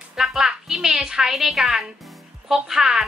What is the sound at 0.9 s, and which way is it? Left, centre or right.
A woman's voice, centre.